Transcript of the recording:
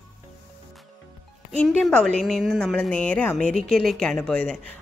Indian പവലിയനിൽ നിന്ന് നമ്മൾ നേരെ അമേരിക്കയിലേക്കാണ് പോയത്.